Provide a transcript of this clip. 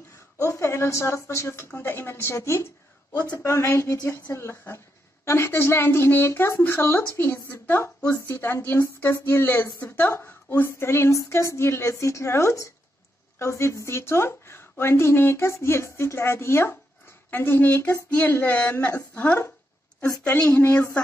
وفعلوا الجرس باش يوصلكم دائما الجديد، وتبعوا معايا الفيديو حتى الآخر. غنحتاج لها عندي هنايا كاس مخلط فيه الزبدة والزيت، عندي نص كاس ديال الزبدة وزدت عليه نص كاس ديال زيت العود او زيت الزيتون، وعندي هنايا كاس ديال الزيت العادية، عندي هنايا كاس ديال ماء الزهر زدت عليه هنايا.